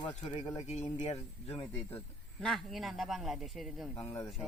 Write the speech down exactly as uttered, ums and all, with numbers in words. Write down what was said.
বছর এগুলো কি ইন্ডিয়ার জমিতেই তো? না, ইনান্দা বাংলাদেশের জমি। বাংলাদেশে।